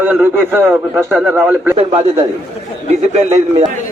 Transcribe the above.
Rupees first అందరు రావాలి. Place బాధ్యత అది. డిసిప్లిన్ లేదు మీ.